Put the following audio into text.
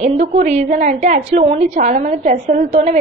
ఎందుకు రీజన్ అంటే actually only చాలామంది పెసలతోనే.